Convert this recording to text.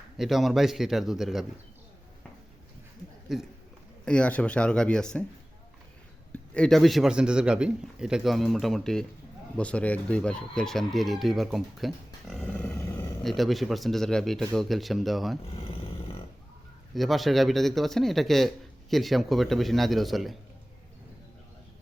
এটা আমার 22 লিটার দুধের গাভী। এই আশেপাশে আরও গাভী আছে। এটা বেশি পার্সেন্টেজের গাভী, এটাকেও আমি মোটামুটি বছরে এক দুইবার ক্যালসিয়াম দিয়ে দিই, দুইবার কমপক্ষে। এটা বেশি পার্সেন্টেজের গাভী, এটাকেও ক্যালসিয়াম দেওয়া হয়। এই যে পাশের গাভীটা দেখতে পাচ্ছেন, এটাকে ক্যালসিয়াম খুব একটা বেশি না দিলেও চলে।